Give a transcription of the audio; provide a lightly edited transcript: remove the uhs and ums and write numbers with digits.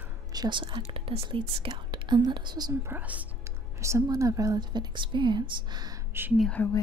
She also acted as lead scout, and Lettuce was impressed. For someone of relative inexperience, she knew her way.